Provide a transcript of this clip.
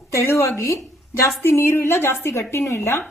ತೆಳುವಾಗಿ, ಜಾಸ್ತಿ ನೀರು ಇಲ್ಲ, ಜಾಸ್ತಿ ಗಟ್ಟಿನೂ ಇಲ್ಲ.